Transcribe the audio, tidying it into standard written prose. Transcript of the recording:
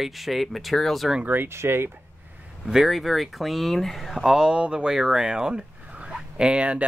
Great shape. Materials are in great shape. Very, very clean all the way around. And